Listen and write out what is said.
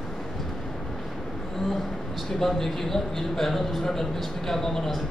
इसके बाद देखिएगा ये जो पहला दूसरा टर्म है इसमें क्या कॉमन आ सकता है।